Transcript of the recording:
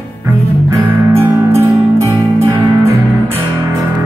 (no speech)